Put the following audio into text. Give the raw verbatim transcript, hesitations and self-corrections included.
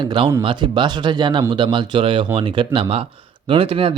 ગ્રાઉન્ડમાંથી બાસઠ હજારના મુદ્દામાલ ચોરાયો હોવાની ઘટનામાં ગણતરીના.